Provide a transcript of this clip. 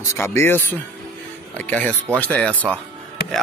Os cabeços. Aqui a resposta é essa, ó. É.